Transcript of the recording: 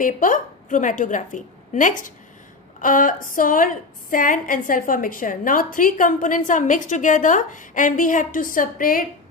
Paper chromatography. Next, salt, sand and sulfur mixture. Now three components are mixed together and we have to separate.